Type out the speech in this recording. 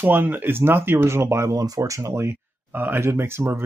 One is not the original Bible, unfortunately. I did make some revisions.